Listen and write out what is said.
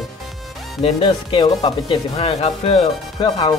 Render Scale ก็ปรับเป็น 75 ครับ เพื่อความ